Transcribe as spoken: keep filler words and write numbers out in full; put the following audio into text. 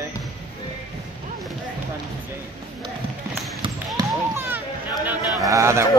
Ah, that